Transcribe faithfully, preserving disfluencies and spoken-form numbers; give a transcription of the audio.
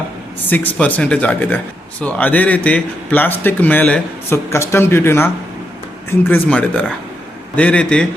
Six percentage ಆಗಿದೆ. So ಅದೇ ರೀತಿ ಪ್ಲಾಸ್ಟಿಕ್ ಮೇಲೆ ಸೊ ಕಸ್ಟಮ್ ಡ್ಯೂಟಿನ ಇನ್ಕ್ರೀಸ್ ಮಾಡಿದ್ದಾರೆ. ಅದೇ ರೀತಿ.